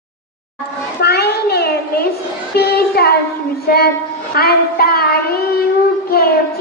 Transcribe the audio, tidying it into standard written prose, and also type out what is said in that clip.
My name is P. Saswisan. I am studying UKG.